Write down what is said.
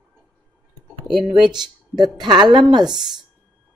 in which the thalamus